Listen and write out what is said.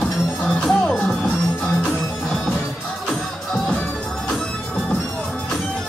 Go.